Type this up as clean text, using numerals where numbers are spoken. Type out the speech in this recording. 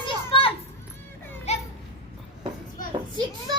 Six balls. Left. Six.